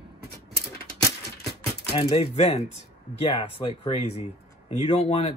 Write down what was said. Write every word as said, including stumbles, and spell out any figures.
And they vent gas like crazy. And you don't want it.